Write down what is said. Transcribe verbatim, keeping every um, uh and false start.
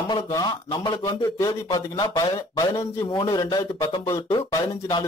நம்மளுக்கும் நம்மளுக்கு வந்து தேதி பாத்தீங்கன்னா பதினஞ்சு மூணு ரெண்டாயிரத்தி பத்தொன்பது டு பதினஞ்சு நாலு.